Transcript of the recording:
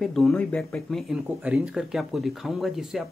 दोनों ही बैकपैक में इनको अरेंज करके आपको दिखाऊंगा, जिससे आप।